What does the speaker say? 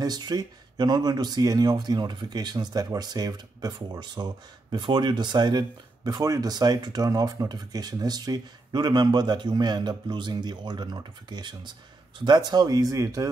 History, you're not going to see any of the notifications that were saved before. So before you decide to turn off notification history, do remember that you may end up losing the older notifications. So that's how easy it is.